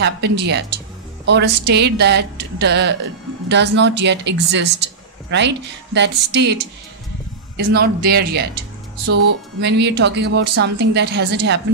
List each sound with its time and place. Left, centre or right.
0.0 s a woman's voice: right